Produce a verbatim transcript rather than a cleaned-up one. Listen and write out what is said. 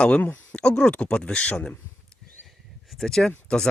Małym ogródku podwyższonym. Chcecie? To